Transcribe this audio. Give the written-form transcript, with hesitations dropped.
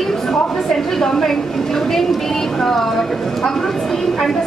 Of the central government, including the Amrut scheme and the